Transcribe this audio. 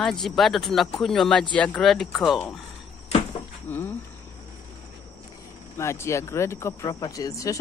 Maji bado tunakunywa maji ya Gredico. Maji ya Gredico Properties. Shosho.